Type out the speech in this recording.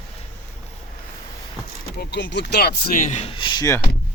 По комплектації ще.